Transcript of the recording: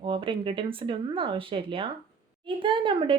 Over ഇൻഗ്രീഡിയൻസിന്റെ ഒന്നും ആവശ്യമില്ല. ഇതാ നമ്മുടെ